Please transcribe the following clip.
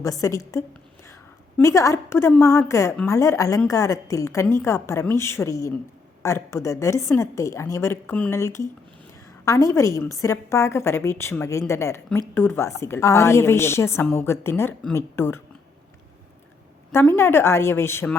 உபசரித்து மிக அற்புதமாக மலர் அலங்காரத்தில் கன்னிகா பரமேஸ்வரியின் அற்புத தரிசனத்தை அனைவருக்கும் நல்கி அனைவரையும் சிறப்பாக வரவேற்று மகிழ்ந்தனர் மிட்டூர் வாசிகள். ஆரியவைஷ்ய சமூகத்தினர் மிட்டூர். தமிழ்நாடு ஆரியவைஷ்ய.